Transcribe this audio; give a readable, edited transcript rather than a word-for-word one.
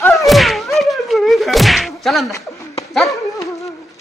चल अंदर चल।